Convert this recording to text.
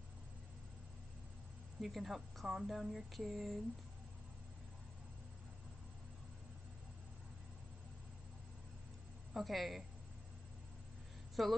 You can help calm down your kids. Okay. So it